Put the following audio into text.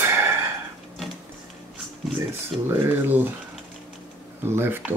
This little left.